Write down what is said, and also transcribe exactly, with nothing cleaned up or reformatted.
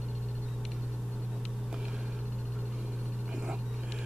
You know.